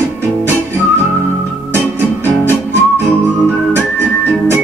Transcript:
(no speech)